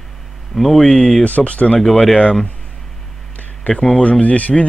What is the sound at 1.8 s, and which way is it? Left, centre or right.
Speech, centre.